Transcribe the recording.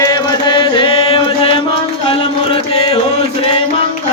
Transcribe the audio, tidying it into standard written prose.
देव जय देव जय मंगल मूर्ती हो श्री मंगल.